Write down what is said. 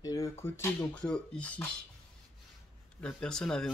Et le côté, donc là, ici, la personne avait